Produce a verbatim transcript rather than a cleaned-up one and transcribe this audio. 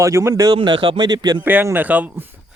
อยู่เหมือนเดิมนะครับ ไม่ได้เปลี่ยนแปลงนะครับ